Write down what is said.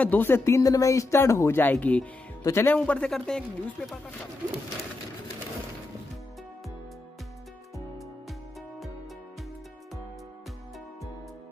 2 से 3 दिन में स्टार्ट हो जाएगी। तो चलिए हम ऊपर से करते हैं एक न्यूज़पेपर का।